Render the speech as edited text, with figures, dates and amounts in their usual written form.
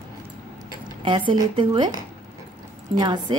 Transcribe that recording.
ऐसे लेते हुए यहाँ से।